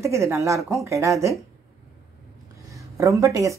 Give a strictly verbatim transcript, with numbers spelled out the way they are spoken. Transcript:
இது நல்லாயிருக்கும், கெடாது, ரொம்ப டேஸ்ட்.